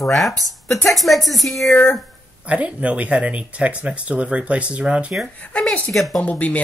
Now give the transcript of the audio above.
Wraps. The Tex-Mex is here! I didn't know we had any Tex-Mex delivery places around here. I managed to get Bumblebee Man.